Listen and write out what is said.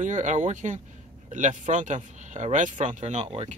Rear are working, left front and right front are not working.